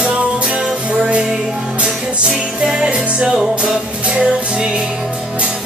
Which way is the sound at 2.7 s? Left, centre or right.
Centre.